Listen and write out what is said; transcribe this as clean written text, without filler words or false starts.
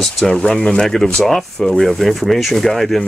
Just run the negatives off. We have the information guide in